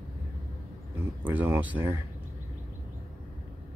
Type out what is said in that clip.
Ooh, was almost there.